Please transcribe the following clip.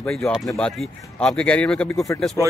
भाई, जो आपने बात की, आपके कैरियर में कभी कोई फिटनेस प्रॉब्लम?